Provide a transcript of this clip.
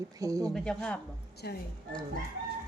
เพ ตูมเป็นเจ้าภาพเหรอ ใช่ เออ